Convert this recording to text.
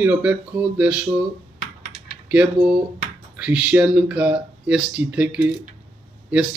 Nirapekho desho kebo Christian wngkha ST theke ST.